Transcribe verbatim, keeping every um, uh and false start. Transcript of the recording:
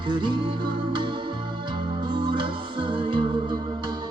그리고 울었어요.